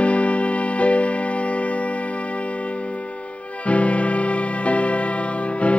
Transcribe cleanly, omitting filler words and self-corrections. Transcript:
(no speech)